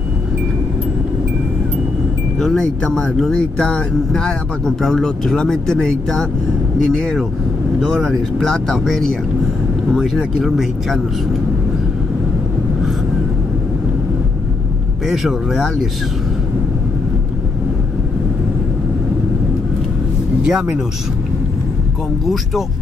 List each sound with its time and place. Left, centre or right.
2.3 s speech: centre
15.0 s speech: centre
20.4 s speech: centre